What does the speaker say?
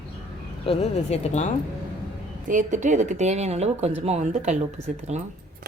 இப்போ வந்து இதை சேர்த்துக்கலாம். சேர்த்துட்டு இதுக்கு தேவையான அளவு கொஞ்சமாக வந்து கல் உப்பு சேர்த்துக்கலாம்.